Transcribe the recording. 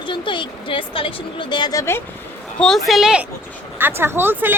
পর্যন্ত এই ড্রেস কালেকশনগুলো দেওয়া যাবে হোলসেলে। আচ্ছা, হোলসেলে।